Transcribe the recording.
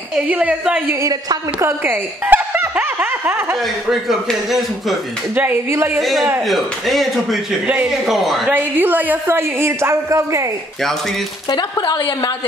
If you love your son, you eat a chocolate cupcake. Okay, 3 cupcakes and some cookies. Dre, if you love your son. And chips, and 2-piece chicken, and corn. Dre, if you love your son, you eat a chocolate cupcake. You all see this? So don't put it all in your mouth.